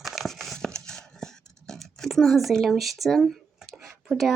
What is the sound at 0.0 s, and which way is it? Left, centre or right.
Dog, centre.